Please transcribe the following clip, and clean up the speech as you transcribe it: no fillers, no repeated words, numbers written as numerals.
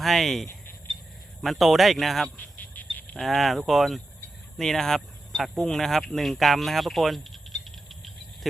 ให้ มันโตได้อีกนะครับ ทุกคน นี่นะครับ ผักบุ้งนะครับ1 กรัมนะครับ ทุกคน